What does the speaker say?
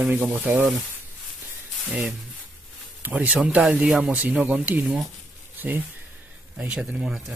Vermicompostador horizontal, digamos, y no continuo, ¿sí? Ahí ya tenemos nuestra